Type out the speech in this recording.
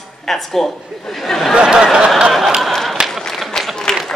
at school.